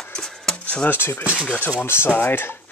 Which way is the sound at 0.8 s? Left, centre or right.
Left.